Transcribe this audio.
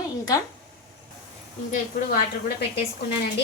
ఇంకా ఇప్పుడు వాటర్ కూడా పెట్టేసుకున్నానండి.